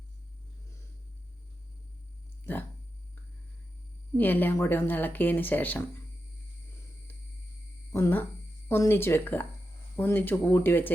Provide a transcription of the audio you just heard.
ഇനി എല്ലാം കൂടെ ഒന്ന് ഇളക്കിയതിന് ശേഷം ഒന്ന് ഒന്നിച്ച് വെക്കുക. ഒന്നിച്ച് കൂട്ടി വെച്ച്.